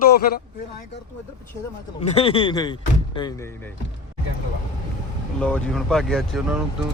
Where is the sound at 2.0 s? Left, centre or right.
Left.